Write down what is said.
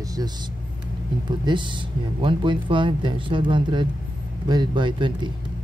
Let's just input this. You have 1.5 times 500 divided by 20.